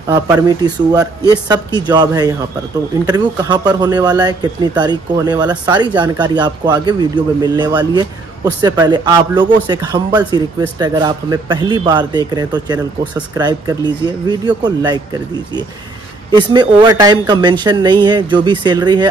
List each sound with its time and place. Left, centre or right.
0.1 s a man's voice: centre
16.3 s a man's voice: centre